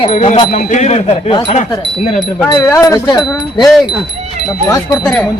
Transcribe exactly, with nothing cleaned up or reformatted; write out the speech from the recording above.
ನಮ್ಮ ಬಾಸ್ ನಮ್ಮ ಕಿವಿ ಬರ್ತಾರೆ. ಬಾಸ್ ಬರ್ತಾರೆ. ಇನ್ನೂರ ಹತ್ತು ರೂಪಾಯಿ. ಏಯ್, ನಮ್ಮ ಬಾಸ್ ಬರ್ತಾರೆ.